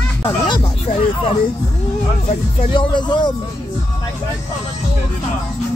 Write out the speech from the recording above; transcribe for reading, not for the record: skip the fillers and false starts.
Yeah, man, Freddie always home.